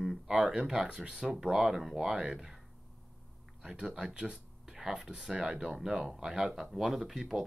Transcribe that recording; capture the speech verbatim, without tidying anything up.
Our impacts are so broad and wide. I, do, I just have to say I don't know. I had uh, one of the people.